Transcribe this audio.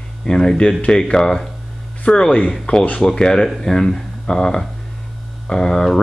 And I did take a fairly close look at it and